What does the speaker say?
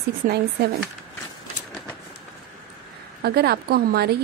697। अगर आपको हमारे।